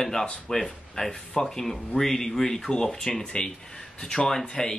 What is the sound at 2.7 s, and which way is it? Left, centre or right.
Speech, left.